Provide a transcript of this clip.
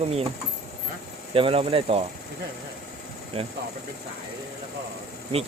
ก็มีนะ แต่ว่าเราไม่ได้ต่อ ไม่ใช่ไม่ใช่ เหรอ ต่อมันเป็นสายแล้วก็ มี